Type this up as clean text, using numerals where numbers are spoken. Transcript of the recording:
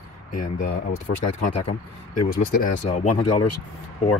And I was the first guy to contact them. It was listed as $100 or